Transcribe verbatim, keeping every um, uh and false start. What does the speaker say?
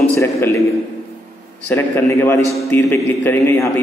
हम सिलेक्ट कर लेंगे। सेलेक्ट करने के बाद इस तीर पे क्लिक करेंगे, यहाँ पे।